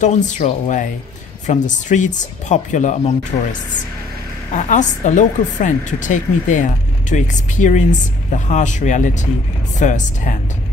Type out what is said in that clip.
Stone's throw away from the streets popular among tourists. I asked a local friend to take me there to experience the harsh reality firsthand.